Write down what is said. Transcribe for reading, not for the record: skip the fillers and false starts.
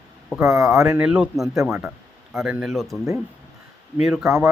ఒక 6-7 నెలలు అవుతుంది అంతే మాట. 6-7 నెలలు అవుతుంది. మీరు కావాలి.